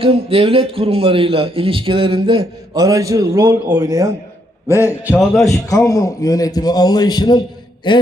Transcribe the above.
Devlet kurumlarıyla ilişkilerinde aracı rol oynayan ve çağdaş kamu yönetimi anlayışının en